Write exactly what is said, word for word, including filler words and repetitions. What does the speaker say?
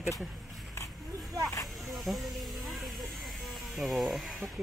Tiketnya? Tiga. Dua puluh lima ribu satu orang. Oh, oke.